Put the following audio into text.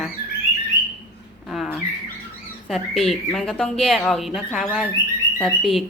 สัตว์ปีกมันก็ต้องแยกออกอีกนะคะว่าสัตว์ปีก